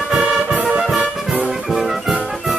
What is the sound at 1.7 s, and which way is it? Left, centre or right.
Music, centre.